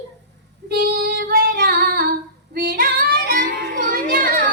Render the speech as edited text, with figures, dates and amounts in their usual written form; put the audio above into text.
दिलवरा विडा रंगू द्या.